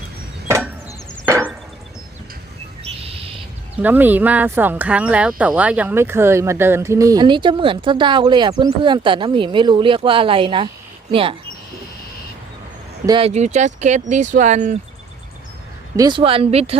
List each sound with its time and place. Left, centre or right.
0.4 s chop: centre
3.8 s speech: centre
13.1 s speech: right
16.0 s speech: centre